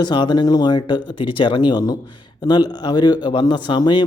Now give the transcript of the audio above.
സാധനങ്ങളുമായിട്ട് തിരിച്ചിറങ്ങി വന്നു. എന്നാൽ അവർ വന്ന സമയം.